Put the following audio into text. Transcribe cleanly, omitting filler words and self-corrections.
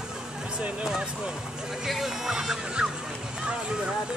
You say no, I'll swing. I can't really follow. I mean, it happened.